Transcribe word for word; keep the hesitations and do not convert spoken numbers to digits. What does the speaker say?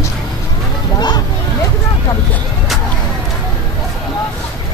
Da? Ne znam kako.